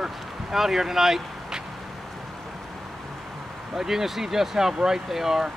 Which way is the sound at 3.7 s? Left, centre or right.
Centre.